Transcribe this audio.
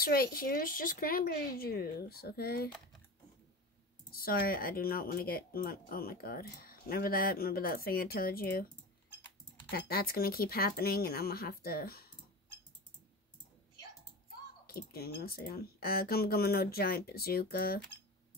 Right here is just cranberry juice, okay? Sorry, I do not want to get my, oh my god. Remember that? Remember that thing I told you? That's gonna keep happening, and I'm gonna have to keep doing this again. Gomu Gomu no Giant Bazooka.